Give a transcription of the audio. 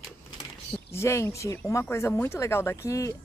Gente, uma coisa muito legal daqui